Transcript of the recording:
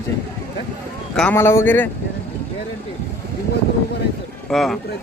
कामाला वगैरे? गॅरंटी, दिवसभर उभं राहायचं. हा. उतरायचं.